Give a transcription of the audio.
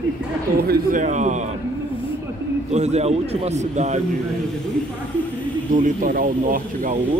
Torres é a última cidade do litoral norte gaúcho.